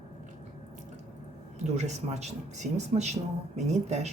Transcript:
Дуже смачно. Всім смачного, мені теж.